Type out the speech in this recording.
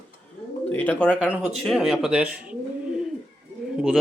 তো এটা করার কারণ হচ্ছে আমি আপনাদের বোঝা।